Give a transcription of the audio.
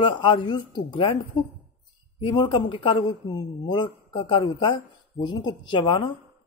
Are used to grind food. Premolar का मुख्य कार्य, मोलर का कार्य होता है भोजन को चबाना।